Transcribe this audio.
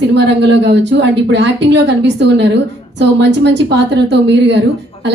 Cinema రంగంలో కావచ్చు and ఇప్పుడు యాక్టింగ్లో కనిపిస్తూ ఉన్నారు. సో మంచి మంచి పాత్రలతో మీరు గారు.